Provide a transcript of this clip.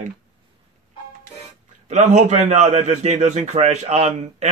But I'm hoping that this game doesn't crash on